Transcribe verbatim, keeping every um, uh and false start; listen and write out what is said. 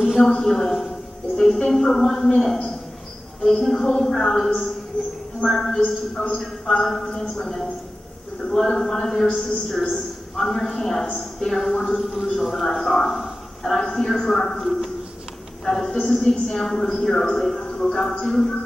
Be no healing if they think for one minute they can hold rallies and marches to protest violence against women with the blood of one of their sisters on their hands. They are more delusional than I thought. And I fear for our youth that if this is the example of heroes they have to look up to,